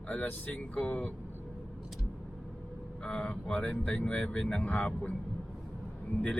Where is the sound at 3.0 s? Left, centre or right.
Centre.